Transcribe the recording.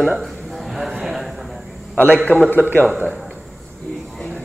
ना? अलाइक का मतलब क्या होता है?